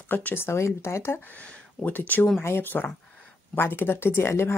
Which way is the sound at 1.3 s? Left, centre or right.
Left.